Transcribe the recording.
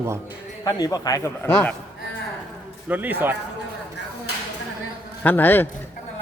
บ่ คันนี้บ่ขายครับ ฮะ รถรีสอร์ท คันไหน?